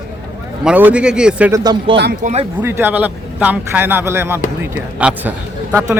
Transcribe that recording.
মানে ওইদিকে কি সেটের দাম কম? দাম কমাই, ভুড়িটা বেলা দাম খায় না বেলে আমার ভুড়িটা। আচ্ছা। তার তো।